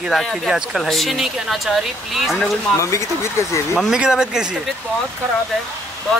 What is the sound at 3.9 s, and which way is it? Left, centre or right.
Speech, centre.